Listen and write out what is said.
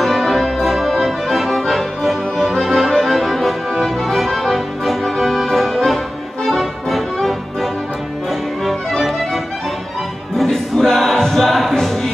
Unde-s curaja că știi.